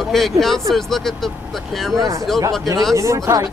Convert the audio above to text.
Okay, councillors, look at the cameras. Don't look at us.